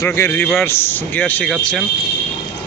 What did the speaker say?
ট্রাকের reverse gear শেখাচ্ছেন।